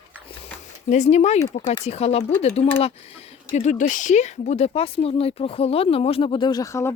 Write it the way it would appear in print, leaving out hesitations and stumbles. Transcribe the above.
Не знімаю поки ці халабуди. Думала, підуть дощі, буде пасмурно і прохолодно, можна буде вже халабуди.